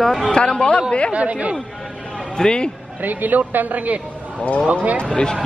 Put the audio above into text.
Carambola verde aquilo? 3? 3 kilo 10 ringgit. Oh, Ok. 3.